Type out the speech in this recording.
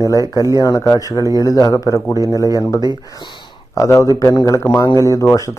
நிலை, கல்யாண காட்சிகளை எளிதாக பெறக்கூடிய நிலை என்பதை, அதாவது பெண்களுக்கு மாங்கல்ய தோஷத்தை.